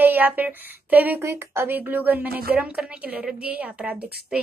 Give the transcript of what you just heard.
या फिर फेविक्विक। अभी ग्लू गन मैंने गर्म करने के लिए रख दी है, यहाँ पर आप देख सकते हैं।